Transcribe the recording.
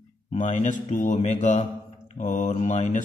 minus 2 omega और minus.